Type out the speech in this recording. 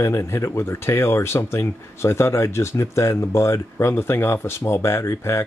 In and hit it with her tail or something. So I thought I'd just nip that in the bud, run the thing off a small battery pack.